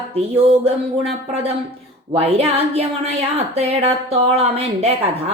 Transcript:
ഭക്തിയോഗം ഗുണപ്രദം. വൈരാഗ്യമണയാത്തേടത്തോളം എന്റെ കഥ.